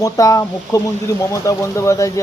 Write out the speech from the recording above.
মুখ্যমন্ত্রী মমতা বন্দ্যোপাধ্যায় যে।